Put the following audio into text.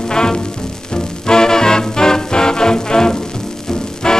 (no speech)